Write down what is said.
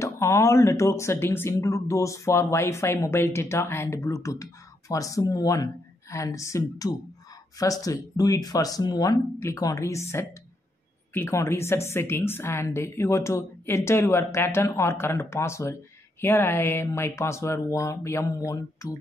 All network settings include those for Wi-Fi, mobile data and Bluetooth for SIM1 and SIM2. First, do it for SIM1. Click on reset. Click on reset settings and you go to enter your pattern or current password. Here I am my password M123.